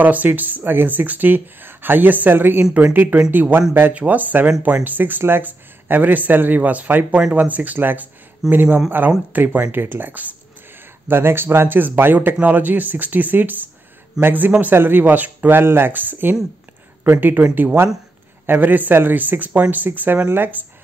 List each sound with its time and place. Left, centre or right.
0.0 s speech: right
11.1 s speech: right